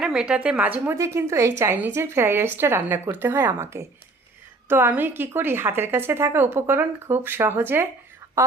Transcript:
মেটাতে মাঝে মধ্যে কিন্তু এই চাইনিজের ফ্রাইড রাইসটা রান্না করতে হয় আমাকে। তো আমি কি করি, হাতের কাছে থাকা উপকরণ খুব সহজে।